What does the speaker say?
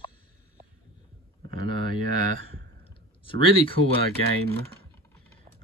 And yeah, it's a really cool game.